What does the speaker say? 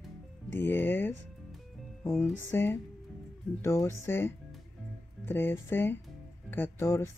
10, 11, 12, 13, 14.